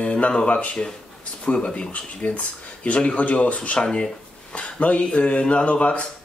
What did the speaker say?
Nanowaxie spływa większość, więc jeżeli chodzi o osuszanie, no i Nanowax.